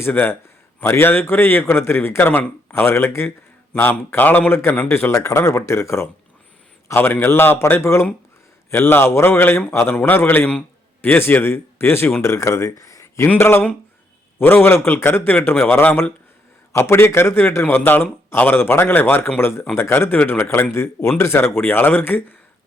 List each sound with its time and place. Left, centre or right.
0.8 s a man's voice: left
4.7 s a man's voice: left
4.9 s a man's voice: left
6.8 s a man's voice: left
7.8 s a man's voice: left
9.9 s a man's voice: left
10.2 s a man's voice: left
13.4 s a man's voice: left
16.7 s a man's voice: left